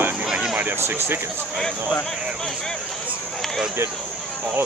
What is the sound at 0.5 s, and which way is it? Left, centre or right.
Speech, right.